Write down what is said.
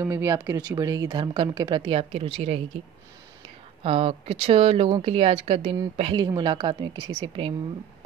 में भी आपकी रुचि बढ़ेगी, धर्म कर्म के प्रति आपकी रुचि रहेगी। कुछ लोगों के लिए आज का दिन पहली ही मुलाकात में किसी से प्रेम